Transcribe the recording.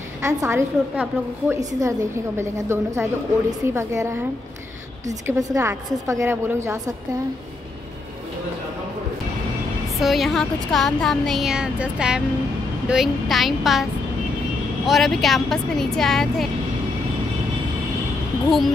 And सारे floor पे आप लोगों को इसी तरह देखने को मिलेंगे। दोनों साइड ओडिसी वगैरह है, तो जिसके पास अगर एक्सेस वगैरह वो लोग जा सकते हैं। सो यहाँ कुछ काम धाम नहीं है, just I am doing time pass. और अभी कैंपस में नीचे आए थे घूमने।